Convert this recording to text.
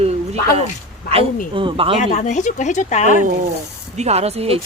우리가 마음이. 마음이. 야, 나는 해줄 거 해줬다. 네가 알아서 해.